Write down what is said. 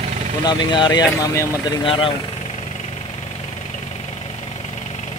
Ito po namin nga ariyan mamayang madaling araw.